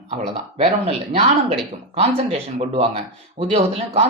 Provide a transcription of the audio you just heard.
அவ்வளவுதான், வேற ஒன்றும் இல்லை. ஞானம் கிடைக்கும், கான்சன்ட்ரேஷன் கொண்டு வாங்க. உத்தியோகத்துலையும்.